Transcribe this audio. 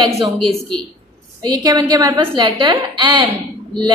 Legs होंगी इसकी। और ये क्या बन गया हमारे पास? Letter M.